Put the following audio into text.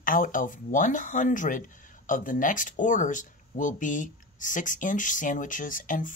Out of 100 of the next orders will be 6-inch sandwiches and